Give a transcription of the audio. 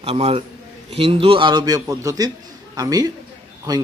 আমাৰ হিন্দু আৰবীয় পদ্ধতিত আমি।